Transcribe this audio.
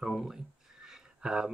only.